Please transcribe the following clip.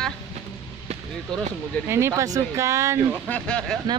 Ini torang so mo jadi tetangga ini. Ini pasukan. Nah,